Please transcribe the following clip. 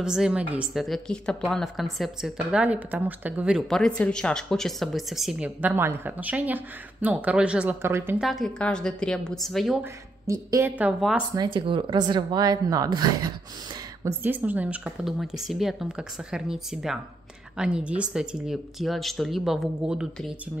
Взаимодействия, от каких-то планов, концепций и так далее, потому что, говорю, по рыцарю чаш хочется быть со всеми в нормальных отношениях, но король жезлов, король пентаклей, каждый требует свое, и это вас, знаете, говорю, разрывает надвое. Вот здесь нужно немножко подумать о себе, о том, как сохранить себя, а не действовать или делать что-либо в угоду третьим.